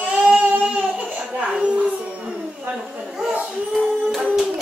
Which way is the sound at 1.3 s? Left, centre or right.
Centre.